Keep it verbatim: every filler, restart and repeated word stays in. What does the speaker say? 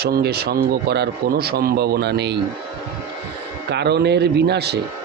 সঙ্গে সঙ্গ করার কোনো সম্ভাবনা নেই। কারণের বিনাশে।